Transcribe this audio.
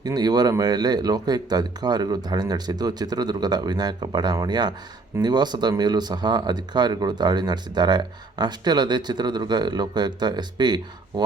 ಇನ್ನು ಇವರ ಮೇಲೆ ಲೋಕಾಯುಕ್ತ ಅಧಿಕಾರಿಗಳು ದಾಳಿ ನಡೆಸಿದ್ದು, ಚಿತ್ರದುರ್ಗದ ವಿನಾಯಕ ಬಡಾವಣೆಯ ನಿವಾಸದ ಮೇಲೂ ಸಹ ಅಧಿಕಾರಿಗಳು ದಾಳಿ ನಡೆಸಿದ್ದಾರೆ. ಅಷ್ಟೇ ಅಲ್ಲದೆ ಚಿತ್ರದುರ್ಗ ಲೋಕಾಯುಕ್ತ SP.